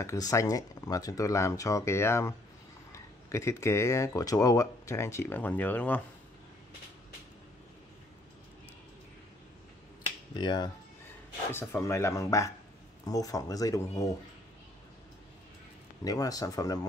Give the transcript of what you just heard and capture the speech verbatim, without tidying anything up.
Cừ xanh ấy mà chúng tôi làm cho cái cái thiết kế của châu Âu á, chắc anh chị vẫn còn nhớ đúng không? Thì cái sản phẩm này làm bằng bạc, mô phỏng cái dây đồng hồ. Nếu mà sản phẩm này.